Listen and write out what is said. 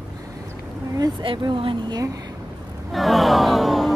Where is everyone here?